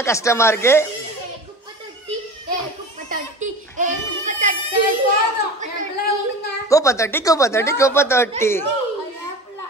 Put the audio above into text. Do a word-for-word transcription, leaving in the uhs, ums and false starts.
கஷ்டமா இருக்கு. குப்பை தொட்டி, குப்பை தொட்டி, குப்பை தொட்டி, குப்பை தொட்டி, குப்பை தொட்டி.